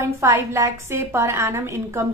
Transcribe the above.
5 lakh से per annum income.